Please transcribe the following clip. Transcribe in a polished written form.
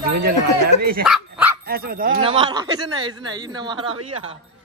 ऐसे बताओ। न मारा इसने, इसने, न मारा भैया।